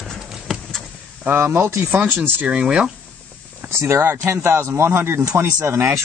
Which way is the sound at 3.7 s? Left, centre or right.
Right.